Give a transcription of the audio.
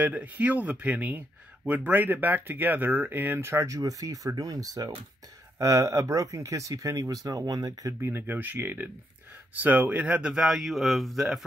Heal the penny, would braid it back together, and charge you a fee for doing so. A broken Kissee penny was not one that could be negotiated. So it had the value of the effort.